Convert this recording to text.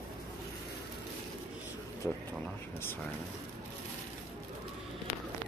4 dolar vesaire.